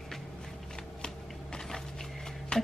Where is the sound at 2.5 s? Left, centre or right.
Left.